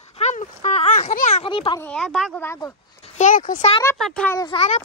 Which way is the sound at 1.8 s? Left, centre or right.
Centre.